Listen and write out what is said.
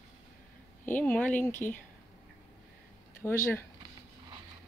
И маленький тоже.